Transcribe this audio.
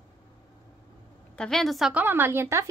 Tá vendo só como a malinha tá